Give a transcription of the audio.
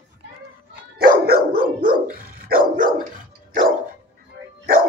(no speech)